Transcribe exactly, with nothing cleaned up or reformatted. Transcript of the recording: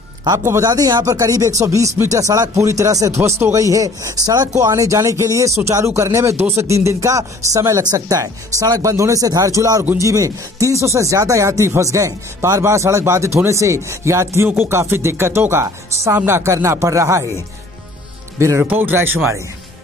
आपको बता दें, यहाँ पर करीब एक सौ बीस मीटर सड़क पूरी तरह से ध्वस्त हो गई है। सड़क को आने जाने के लिए सुचारू करने में दो से तीन दिन का समय लग सकता है। सड़क बंद होने से धारचूला और गुंजी में तीन सौ से ज्यादा यात्री फंस गए। बार बार सड़क बाधित होने से यात्रियों को काफी दिक्कतों का सामना करना पड़ रहा है। Bureau report, रायशुमारी।